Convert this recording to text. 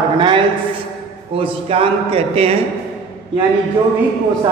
Organelles कोशिकांग कहते हैं। यानी जो भी कोशा।